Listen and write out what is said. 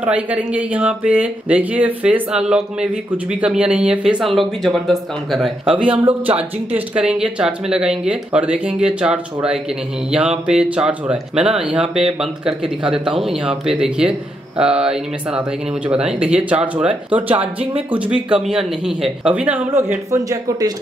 Try करेंगे। यहाँ पे देखिए फेस अनलॉक में भी कुछ भी कमियां नहीं है, फेस अनलॉक भी जबरदस्त काम कर रहा है। अभी हम लोग चार्जिंग टेस्ट करेंगे, चार्ज में लगाएंगे और देखेंगे चार्ज हो रहा है कि नहीं। यहाँ पे चार्ज हो रहा है, मैं ना यहाँ पे बंद करके दिखा देता हूँ। यहाँ पे देखिए एनिमेशन आता है कि नहीं मुझे बताएं। देखिए चार्ज हो रहा है, तो चार्जिंग में कुछ भी कमियां नहीं है। अभी ना हम लोग हेडफोन जैक को टेस्ट